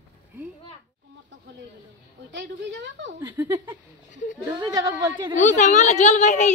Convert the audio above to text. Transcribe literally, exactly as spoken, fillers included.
ওইটাই ডুবে যাবে গো, ডুবে যাবে বলছে। ও সামালে জল বাইরে।